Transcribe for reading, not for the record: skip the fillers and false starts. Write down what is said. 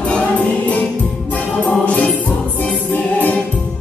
Да поможет солнце свет.